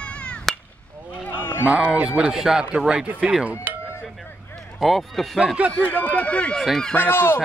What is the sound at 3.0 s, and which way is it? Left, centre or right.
Speech, right.